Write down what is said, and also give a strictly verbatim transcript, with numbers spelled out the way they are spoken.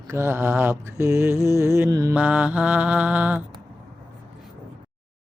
กลับคืนมา